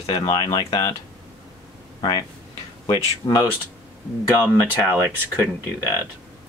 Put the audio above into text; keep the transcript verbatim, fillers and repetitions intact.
Thin line like that, right? Which most gum metallics couldn't do that.